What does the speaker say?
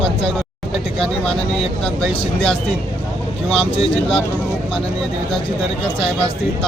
पंचायत या ठिकाणी माननीय एकनाथभाई शिंदे असतील किंवा आमचे जिल्हा प्रमुख माननीय देवदासजी दरेकर साहेब असतील.